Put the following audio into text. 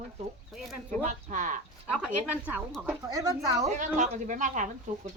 วันศุกร์ เขาเอ็ดวันศุกร์ ไปมัดผ้า เอา เขาเอ็ดวันเสาร์เขาว่า เขาเอ็ดวันเสาร์ เอ็ดวันเสาร์ก็สิไปมัดผ้าวันศุกร์